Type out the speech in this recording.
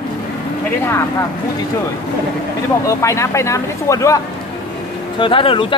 ไม่ได้ถามค่ะพูดเฉยๆไม่ได้บอกเออไปนะไปนะไม่ได้ชวนด้วย เธอถ้าเธอรู้จัก